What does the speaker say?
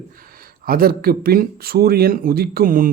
அதற்கு பின் சூரியன் உதிக்கும்.